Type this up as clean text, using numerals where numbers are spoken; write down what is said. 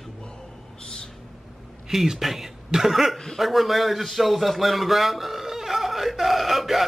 Duos. He's paying. Like we're laying, it just shows us laying on the ground. I've got